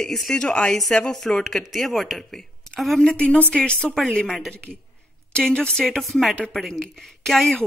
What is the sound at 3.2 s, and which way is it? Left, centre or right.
Speech, left.